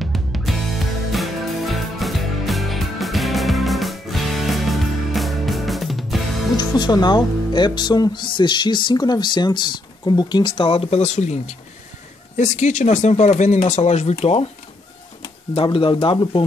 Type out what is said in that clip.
Multifuncional Epson CX5900 com booking instalado pela Sulink. Esse kit nós temos para venda em nossa loja virtual www.